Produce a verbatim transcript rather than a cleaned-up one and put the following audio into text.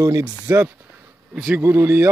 بزاف وتيقولوا لي.